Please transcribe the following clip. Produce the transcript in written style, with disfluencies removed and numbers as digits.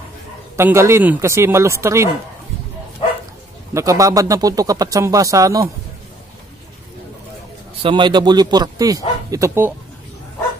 Tanggalin kasi malustrid. Nakababad na po ito kapatsamba sa ano, sa may W40. Ito po.